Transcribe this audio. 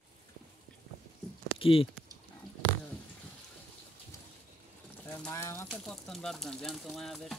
কি? মায়া মাছের পত্তন বাদ দেন, জ্যান্ত মায়া বেশ।